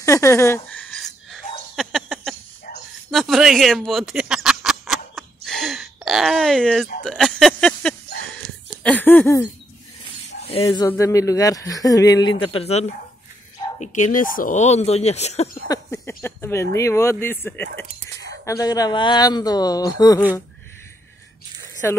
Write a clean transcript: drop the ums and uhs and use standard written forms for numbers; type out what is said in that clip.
No fregué, bote. Ay, esta. Son de mi lugar. Bien linda persona. ¿Y quiénes son, doña Sonia? Vení vos, dice. Anda grabando. Salud.